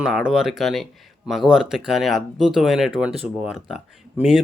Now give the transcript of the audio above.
ఆడవారికి కానీ మగవారికి కానీ అద్భుతమైనటువంటి శుభవార్త. మీరు.